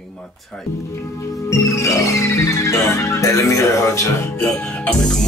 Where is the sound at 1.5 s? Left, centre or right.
Left.